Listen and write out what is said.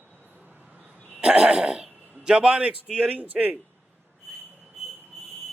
જબાન એક સ્ટિયરિંગ છે.